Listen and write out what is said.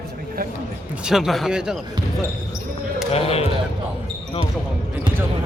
미쳤나? 자기 회장은 변호사야. 형.